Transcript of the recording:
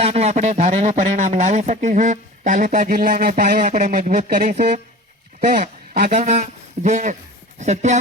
આનું આપણે ધારેલું પરિણામ લાવી શકીશું. તાલુકા જિલ્લાનો પાયો આપણે મજબૂત કરીશું. તો આગળના જે 27.